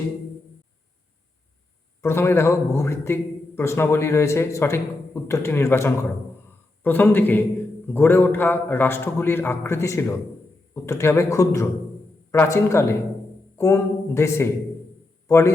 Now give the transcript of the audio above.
প্রথমে দেখো ভূভিত্তিক প্রশ্নাবলী রয়েছে, সঠিক উত্তরটি নির্বাচন করো। প্রথম দিকে গড়ে ওঠা রাষ্ট্রগুলির আকৃতি ছিল, উত্তরটি হবে ক্ষুদ্র। প্রাচীনকালে কোন দেশে পলি